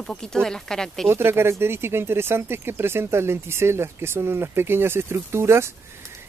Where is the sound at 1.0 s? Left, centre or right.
Right.